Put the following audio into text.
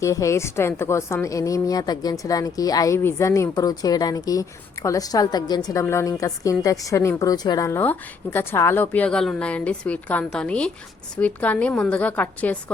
Hair strength కోసం, anaemia తగ్గించడానికి, I vision improve చేయడానికి, కొలెస్ట్రాల్ తగ్గించడంలో, ఇంకా స్కిన్ టెక్స్చర్ని ఇంప్రూవ్ చేయడంలో ఇంకా చాలా ఉపయోగాలు ఉన్నాయండి స్వీట్ కార్న్తోని. స్వీట్ కార్న్ని ముందుగా కట్ చేసుకో.